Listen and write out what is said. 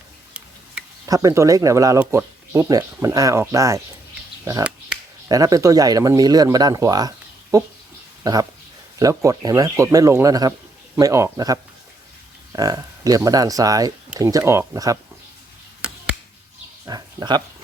ถ้าเป็นตัวเล็กเนี่ยเวลาเรากดปุ๊บเนี่ยมันอ้าออกได้ นะครับ แต่ถ้าเป็นตัวใหญ่เนี่ยมันมีเลื่อนมาด้านขวาปุ๊บ นะครับ แล้วกดเห็นไหมกดไม่ลงแล้วนะครับ ไม่ออกนะครับ เลื่อนมาด้านซ้ายถึงจะออกนะครับ นะครับ